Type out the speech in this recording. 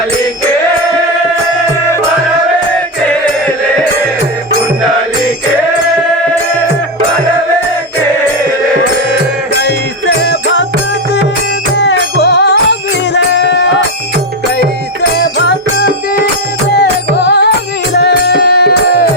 पुंडलिके बरवे केले, पुंडलिके बरवे केले. कैसे भक्तीने गोविले, कैसे भक्तीने गोविले.